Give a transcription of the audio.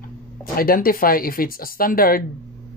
Identify if it's a standard.